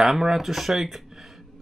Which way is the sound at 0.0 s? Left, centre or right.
Centre.